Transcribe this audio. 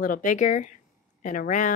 Little bigger and around.